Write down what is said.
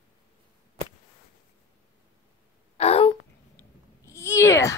Oh, yeah.